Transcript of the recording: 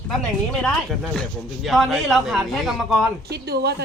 ตำแหน่งนี้ไม่ได้ ก็นั่นแหละผมถึงอยาก ตอนนี้เราขาดแค่กรรมกร คิดดูว่า